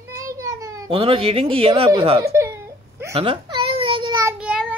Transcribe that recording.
नहीं खाना। उन्होंने चीटिंग की है ना आपके साथ, है ना? अरे मुझे गिरा गया।